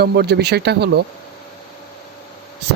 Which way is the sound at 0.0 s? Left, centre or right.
Right.